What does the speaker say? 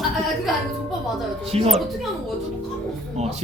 그게 아니고 족발 맞아요. 저 이거 어떻게 하는 거예요? 저 또 까먹었어.